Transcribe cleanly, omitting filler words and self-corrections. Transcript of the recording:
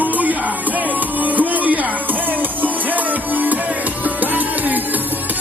Kuya. Kuya.